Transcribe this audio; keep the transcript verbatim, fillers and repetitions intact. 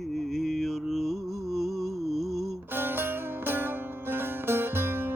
Gidiyorum.